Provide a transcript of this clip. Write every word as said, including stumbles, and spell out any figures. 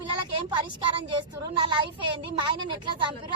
పిల్లలకి ఏం పరిష్కారం చేస్తురు? నా లైఫ్ ఏంది? మా ఆయనని ఎట్లా చంపిరు?